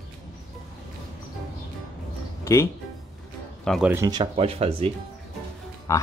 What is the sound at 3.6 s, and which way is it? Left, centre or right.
Speech, centre.